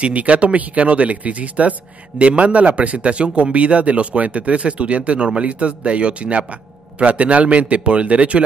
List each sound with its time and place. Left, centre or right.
0.0 s speech: right